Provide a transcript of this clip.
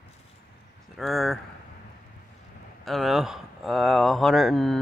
That are, I don't know, 100.